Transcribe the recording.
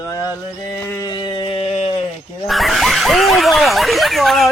দয়াল রে। ও বাবা, ও বাবা।